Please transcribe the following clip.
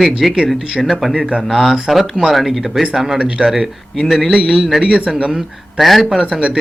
JK. Ritheesh என்ன பண்ணிருக்காருன்னா, சரத்குமார் அணிகிட்ட போய் சரணடைஞ்சிட்டாரு. இந்த நிலையில் நடிகர் சங்கம் தயாரிப்பாளர் சங்கத்தை